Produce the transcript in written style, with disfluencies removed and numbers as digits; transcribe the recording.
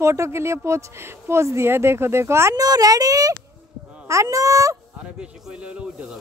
Photo के लिए pose pose दिया। देखो देखो, अन्नू रेडी? अन्नू। আরে বেশি কইলে হলো উঠে যাবে।